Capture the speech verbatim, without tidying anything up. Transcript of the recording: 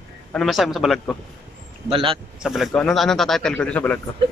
Ano masabi mo sa vlog ko? Balat. Sa vlog ko? Anong, anong tatitle ko dito sa vlog ko?